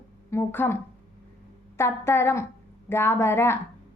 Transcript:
ముఖం. తత్తరం గాబరా.